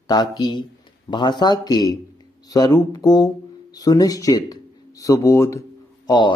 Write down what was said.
ताकि भाषा के स्वरूप को सुनिश्चित, सुबोध और।